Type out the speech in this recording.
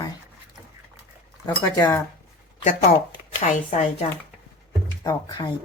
แล้วก็จะตอกไข่ใส่จ้ะ ตอกไข่